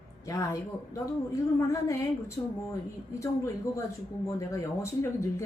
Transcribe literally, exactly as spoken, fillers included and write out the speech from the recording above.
야, 이거 나도 읽을만 하네. 그렇지만 뭐 이, 이 정도 읽어가지고 뭐 내가 영어 실력이 늘겠.